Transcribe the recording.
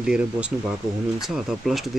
लिएर बस्नु भएको हुनुहुन्छ अथवा +2।